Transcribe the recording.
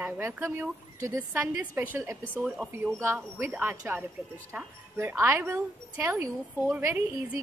I welcome you to this Sunday special episode of Yoga with Acharya Pratishtha, where I will tell you 4 very easy